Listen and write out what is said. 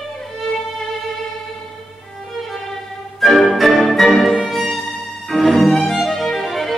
(no speech)